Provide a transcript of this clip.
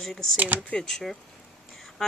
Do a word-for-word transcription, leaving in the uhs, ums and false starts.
As you can see in the picture.